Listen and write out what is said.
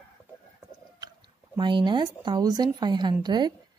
minus 1500.